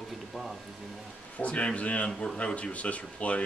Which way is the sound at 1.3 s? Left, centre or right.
Left.